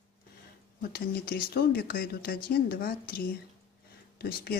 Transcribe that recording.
Вот они, 3 столбика идут, 1, 2, 3. То есть